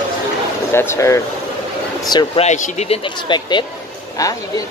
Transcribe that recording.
That's her surprise. She didn't expect it. Huh? You didn't.